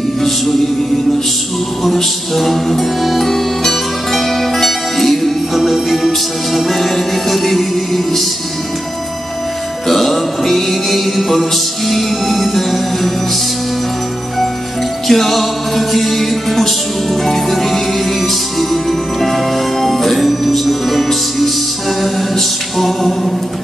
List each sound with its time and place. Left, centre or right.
2.3 s music: centre
9.8 s music: centre
15.0 s music: centre
22.8 s music: centre